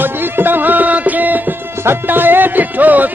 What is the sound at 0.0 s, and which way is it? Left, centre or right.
Music, right.